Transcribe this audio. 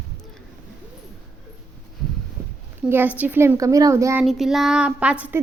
गॅसची फ्लेम कमी राहू द्या आणि तिला 5 ते